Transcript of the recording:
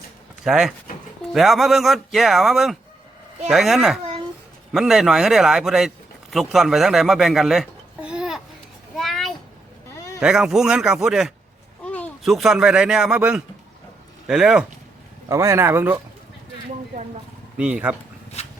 ใส่ เดี๋ยวเอามาเบิ่งก่อนเจ๊เอามาเบิ่ง ใส่เงินน่ะ มันได้หน่อยก็ได้หลายผู้ใดสุกซ่อนไปทางใดมาแบ่งกันเลย ได้ ใส่กังฟูเงินกังฟูเด้ สุกซ่อนไว้ใดเนี่ยเอามาเบิ่ง เร็วๆเอามาให้หน้าเบิ่งดู นี่ครับ